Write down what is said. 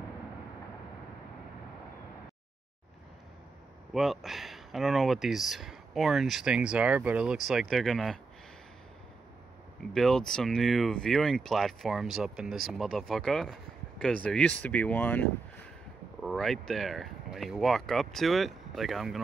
Well, I don't know what these orange things are, but it looks like they're gonna build some new viewing platforms up in this motherfucker, because there used to be one right there. When you walk up to it, like I'm gonna